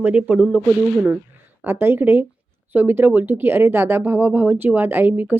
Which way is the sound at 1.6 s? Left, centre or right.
Right.